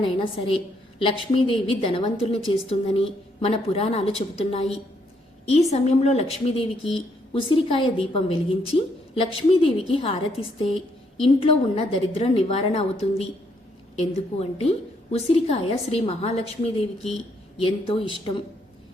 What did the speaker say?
అయినా సరే లక్ష్మీదేవి ధనవంతుల్ని చేస్తుందని మన పురాణాలు చెబుతున్నాయి. ఈ సమయంలో లక్ష్మీదేవికి ఉసిరికాయ దీపం వెలిగించి లక్ష్మీదేవికి హారతిస్తే ఇంట్లో ఉన్న దరిద్రం నివారణ అవుతుంది. ఎందుకు అంటే ఉసిరికాయ శ్రీ మహాలక్ష్మీదేవికి ఎంతో ఇష్టం.